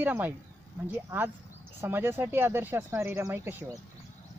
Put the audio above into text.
रमाई म्हणजे आज समाजासाठी आदर्श असणारी रमाई कशी वाटते?